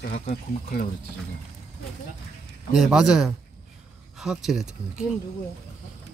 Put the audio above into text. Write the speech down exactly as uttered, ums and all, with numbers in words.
아까 공격하려고 그랬지 저거. 네, 맞아요. 하악질 했잖아요. 얘는 누구야?